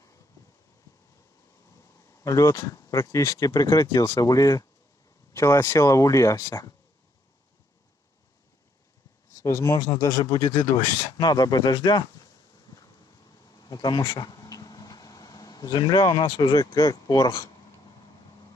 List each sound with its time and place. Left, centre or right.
2.2 s speech: left
5.6 s speech: left
9.4 s speech: left
10.8 s speech: left
13.5 s speech: left